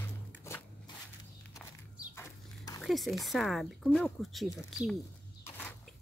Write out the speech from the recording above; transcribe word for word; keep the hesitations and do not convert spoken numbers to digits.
Porque vocês sabem que o meu cultivo aqui,